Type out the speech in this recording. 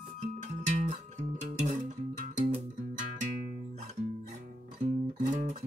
(no speech)